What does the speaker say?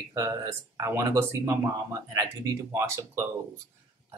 Because I want to go see my mama and I do need to wash some clothes.